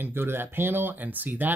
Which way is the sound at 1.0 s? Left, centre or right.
Right.